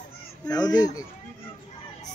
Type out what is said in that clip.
Saudi.